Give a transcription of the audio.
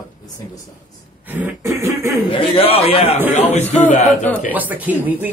The single stocks. There you go. Yeah, we always do that. Okay. What's the key? We